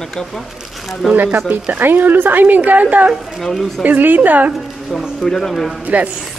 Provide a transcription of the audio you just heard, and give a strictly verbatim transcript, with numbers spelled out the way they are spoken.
Una capa. Una, Una capita. Ay, una blusa. Ay, me encanta. Una blusa. Es linda. Toma, tuya también. Gracias.